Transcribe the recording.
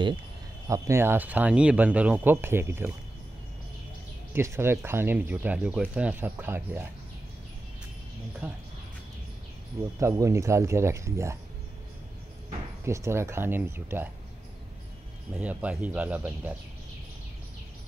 अपने स्थानीय बंदरों को फेंक दो। किस तरह खाने में जुटा, देखो इतना सब खा गया है। देखा, वो तब वो निकाल के रख दिया है, किस तरह खाने में जुटा है भैया पाही वाला बंदर।